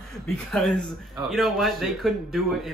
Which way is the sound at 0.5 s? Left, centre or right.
Centre.